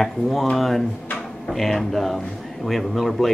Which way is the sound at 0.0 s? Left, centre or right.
Centre.